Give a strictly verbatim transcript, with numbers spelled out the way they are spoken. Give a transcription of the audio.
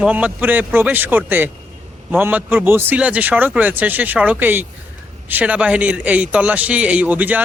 মোহাম্মদপুরে প্রবেশ করতে মোহাম্মদপুর বসিলা যে সড়ক রয়েছে সে সড়কেই সেনাবাহিনীর এই তল্লাশি, এই অভিযান।